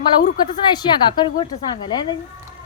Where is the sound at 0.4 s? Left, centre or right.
Centre.